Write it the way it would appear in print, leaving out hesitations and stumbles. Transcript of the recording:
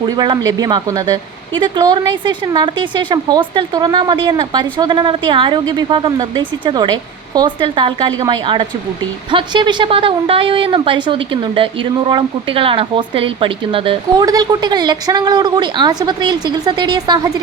കുടിവെള്ളം ലഭ്യമാക്കുന്നത്. ഇത് ക്ലോറിനൈസേഷൻ നടത്തിയ ശേഷം ഹോസ്റ്റൽ തുറന്നാൽ മതിയെന്ന് പരിശോധന നടത്തിയ ആരോഗ്യ വിഭാഗം നിർദ്ദേശിച്ചതോടെ ഹോസ്റ്റൽ താൽക്കാലികമായി അടച്ചുപൂട്ടി. ഭക്ഷ്യവിഷബാധ ഉണ്ടായോ എന്നും പരിശോധിക്കുന്നുണ്ട്. 200ഓളം കുട്ടികളാണ് ഹോസ്റ്റലിൽ പഠിക്കുന്നത്. കൂടുതൽ കുട്ടികൾ ലക്ഷണങ്ങളോടുകൂടി ആശുപത്രിയിൽ ചികിത്സ തേടിയ സാഹചര്യത്തിൽ.